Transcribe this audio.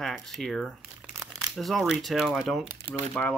Packs here. This is all retail. I don't really buy a lot.